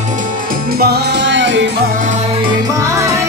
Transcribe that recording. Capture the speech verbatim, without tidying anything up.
Mai, mai, mai.